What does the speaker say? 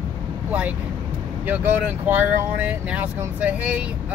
Like, you'll go to inquire on it and ask them, say, hey,